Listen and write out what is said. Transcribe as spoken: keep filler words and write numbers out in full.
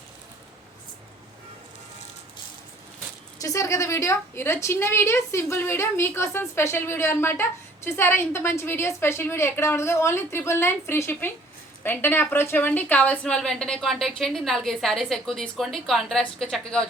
చూసారు కదా వీడియో. ఈరోజు చిన్న video, simple video, మీకోసం స్పెషల్ వీడియో అనమాట. చూసారా, ఇంత మంచి video, special video ఎక్కడ ఉండదు. Only triple nine free shipping. వెంటనే అప్రోచ్ అవ్వండి. కావాల్సిన వాళ్ళు వెంటనే కాంటాక్ట్ చేయండి. నాలుగైదు శారీస్ ఎక్కువ తీసుకోండి. కాంట్రాస్ట్గా చక్కగా.